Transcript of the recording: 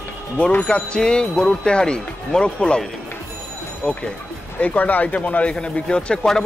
গরুর কাচ্চি, গরুর তেহারি, মোরগ পোলাও। ওকে, এই কয়টা আইটেম ওনার এখানে বিক্রি হচ্ছে। কয়টা?